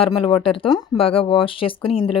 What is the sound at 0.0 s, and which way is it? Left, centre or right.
Speech, left.